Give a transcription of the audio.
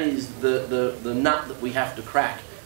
Is the nut that we have to crack.